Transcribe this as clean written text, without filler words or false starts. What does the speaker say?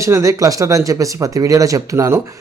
అనేది క్లస్టర్ అని చెప్పేసి ప్రతి వీడియోలో చెప్తున్నాను.